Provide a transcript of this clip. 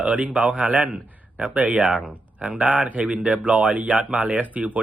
เออร์ลิงเบลฮาแลนด์นักเตะอย่างทางด้านเควินเดบรอยริยัตมาเลสฟิลโฟ